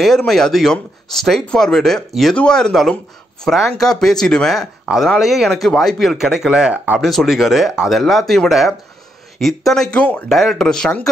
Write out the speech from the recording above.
நேர்மை அதிகம், straight forward, எதுவாக இருந்தாலும் ஃப்ராங்காக பேசிடுவேன், அதனாலேயே எனக்கு வாய்ப்புகள் கிடைக்கல அப்படின்னு சொல்லியிருக்காரு. அது எல்லாத்தையும் விட இத்தனைக்கும் டைரக்டர் சங்கர்.